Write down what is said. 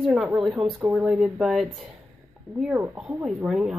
These are not really homeschool related, but we are always running out.